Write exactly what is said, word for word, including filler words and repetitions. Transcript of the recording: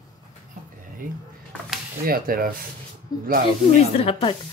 Okej. To ja teraz dla Mój odmiany zdrapak.